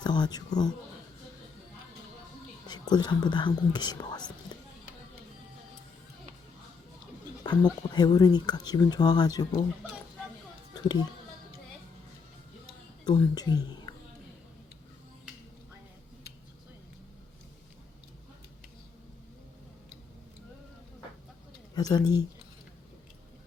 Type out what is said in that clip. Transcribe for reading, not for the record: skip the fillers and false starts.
있어가지고 식구들 전부 다 한 공기씩 먹었습니다. 밥 먹고 배부르니까 기분 좋아가지고 둘이 노는 중이에요. 여전히.